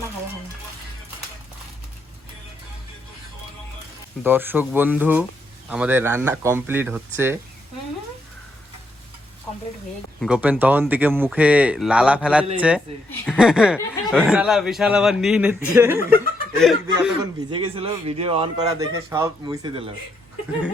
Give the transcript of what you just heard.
ভালো হবে। দর্শক বন্ধু, আমাদের রান্না কমপ্লিট হচ্ছে। কমপ্লিট হয়ে গোপেন তখন থেকে মুখে লালা ফেলাচ্ছে। বিশাল বিশাল আবার নিয়ে নিচ্ছে। এদিক দিয়ে এতক্ষণ ভিজে গেছিল, ভিডিও অন করা দেখে সব মুছে দিল।